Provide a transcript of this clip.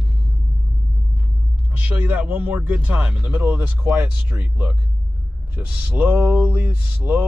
I'll show you that one more good time in the middle of this quiet street. Look, just slowly, slowly.